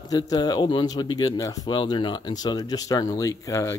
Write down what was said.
That the old ones would be good enough. Well, they're not, and so they're just starting to leak.